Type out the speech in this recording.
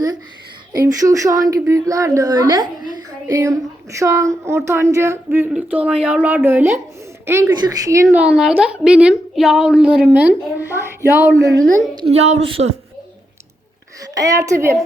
Şu anki büyükler de öyle. Şu an ortanca büyüklükte olan yavrular da öyle. En küçük yeni doğanlar da benim yavrularının yavrusu. Eğer tabii.